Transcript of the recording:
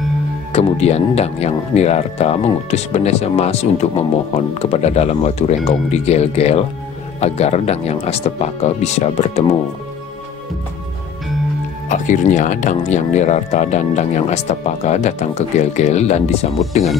Kemudian Dang Hyang Nirarta mengutus Bendesa Mas untuk memohon kepada Dalem Watu Renggong di Gelgel agar Dang Hyang Astapaka bisa bertemu. Akhirnya Dang Hyang Nirarta dan Dang Hyang Astapaka datang ke Gelgel dan disambut dengan